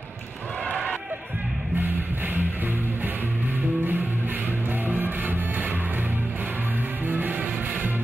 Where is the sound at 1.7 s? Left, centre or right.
Right.